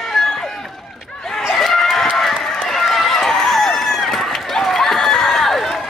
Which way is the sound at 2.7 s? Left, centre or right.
Centre.